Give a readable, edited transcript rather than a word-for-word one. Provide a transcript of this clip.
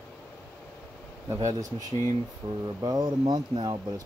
I've had this machine for about a month now, but it's